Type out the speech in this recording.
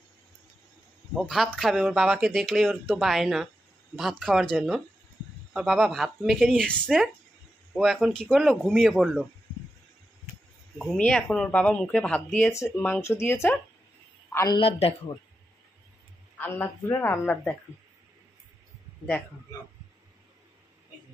ও ভাত খাবে, ওর বাবাকে দেখলেই ওর তো বায়না ভাত খাওয়ার জন্য। ওর বাবা ভাত মেখে নিয়ে এসছে। ও এখন কি করলো, ঘুমিয়ে পড়লো। ঘুমিয়ে এখন ওর বাবা মুখে ভাত দিয়েছে, মাংস দিয়েছে। আহ্লাদ দেখো ওর, আহ্লাদ গুলোর আহ্লাদ দেখো, দেখো।